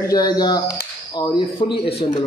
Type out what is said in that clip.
जाएगा और ये फुली असेंबल।